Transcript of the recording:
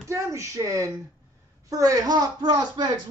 Redemption for a Hot Prospects.